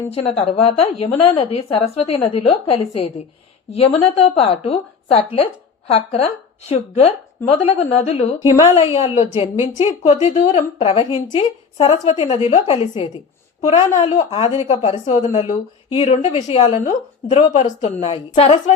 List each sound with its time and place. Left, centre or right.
0.1 s a woman's voice: left